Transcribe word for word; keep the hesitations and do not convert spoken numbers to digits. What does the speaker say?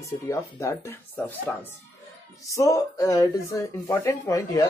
Of that substance. So uh, it is an important point here.